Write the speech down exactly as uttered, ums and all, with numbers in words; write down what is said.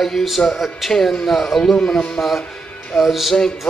I use a, a tin uh, aluminum uh, uh, zinc.